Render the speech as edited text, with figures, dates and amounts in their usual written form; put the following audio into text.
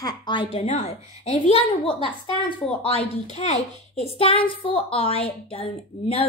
I don't know. And if you don't know what that stands for, IDK, it stands for I don't know.